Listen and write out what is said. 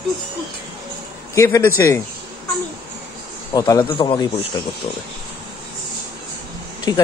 কে ফেলেছে? আমি। ও, তাহলে তো তোমাকেই পরিষ্কার করতে হবে। ঠিক আছে।